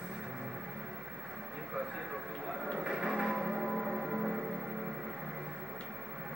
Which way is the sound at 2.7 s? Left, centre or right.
Centre.